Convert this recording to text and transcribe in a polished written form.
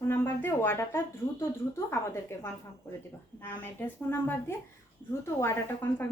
Phone number দিয়ে অর্ডারটা দ্রুত দ্রুত আমাদেরকে কনফার্ম করে দিবা। নাম, address, phone number দিয়ে দ্রুত অর্ডারটা কনফার্ম।